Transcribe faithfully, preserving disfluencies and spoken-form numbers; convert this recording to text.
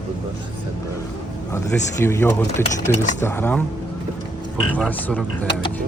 По два шістдесят дев'ять. А дивись, йогурти чотириста грам по два сорок дев'ять.